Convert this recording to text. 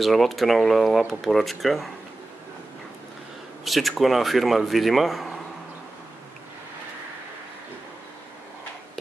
Изработка на огледала по поръчка. Всичко на фирма Видима.